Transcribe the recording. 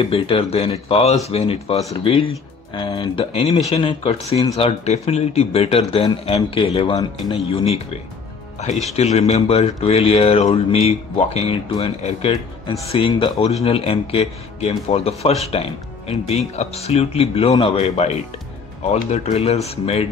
Better than it was when it was revealed, and the animation and cutscenes are definitely better than MK11 in a unique way. I still remember 12-year-old me walking into an arcade and seeing the original MK game for the first time and being absolutely blown away by it. All the trailers made